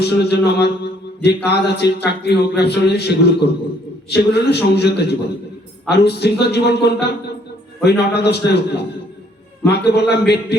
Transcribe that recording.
জন্য আমার যে কাজ আছে, চাকরি হোক ব্যবসা হোক, সেগুলো করবো। সেগুলো হলো সংযত জীবন। আর উচ্ছৃঙ্খল জীবন কোনটা? ওই 9টা 10টায় উঠলাম, মাকে বললাম বেডটি।